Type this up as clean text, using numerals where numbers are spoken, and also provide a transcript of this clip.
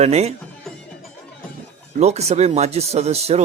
ಲೋಕಸಭೆ ಮಾಜಿ ಸದಸ್ಯರು.